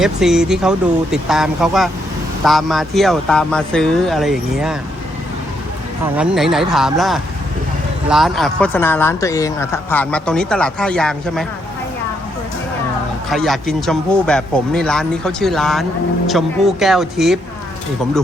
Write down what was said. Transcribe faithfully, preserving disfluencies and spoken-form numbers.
FC ที่เขาดูติดตามเขาก็ตามมาเที่ยวตามมาซื้ออะไรอย่างเงี้ย อ่ะงั้นไหนๆถามละ ร้านอ่ะโฆษณาร้านตัวเองอ่ะถ้าผ่านมาตรงนี้ตลาดท่ายางใช่ไหม ท่ายางอำเภอท่ายาง เอ่อใครอยากกินชมพู่แบบผมนี่ร้านนี้เขาชื่อร้านชมพู่แก้วทิพย์นี่ผมดู